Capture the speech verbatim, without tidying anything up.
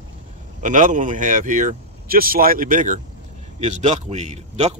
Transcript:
Another one we have here, just slightly bigger, is duckweed. Duck.